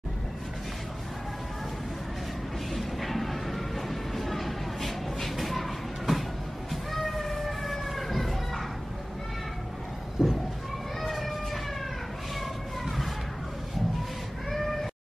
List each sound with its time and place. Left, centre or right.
2.7 s a sound: centre
10.2 s cat: centre
12.8 s music: centre
14.5 s cat: centre